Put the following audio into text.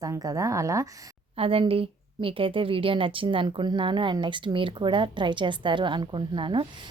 కదా, అలా. అదండి, మీకైతే వీడియో నచ్చింది అనుకుంటున్నాను. అండ్ నెక్స్ట్ మీరు కూడా ట్రై చేస్తారు అనుకుంటున్నాను.